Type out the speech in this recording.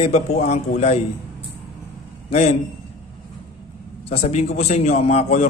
Iba po ang kulay. Ngayon, sasabihin ko po sa inyo ang mga color.